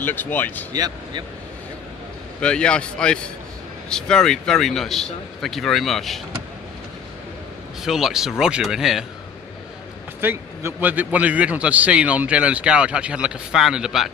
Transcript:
Looks white. Yep. But yeah, it's very, very nice. Thank you very much. I feel like Sir Roger in here. I think that one of the original ones I've seen on Jay Leno's Garage actually had like a fan in the back.